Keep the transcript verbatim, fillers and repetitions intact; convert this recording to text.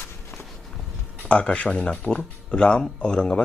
Akashvani Nagpur, Ram Aurangabad.